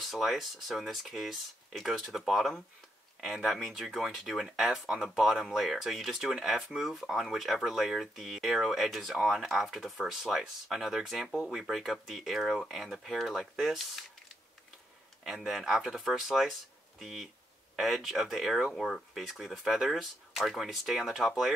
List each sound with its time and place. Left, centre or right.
0.0 s speech: centre
15.2 s speech: centre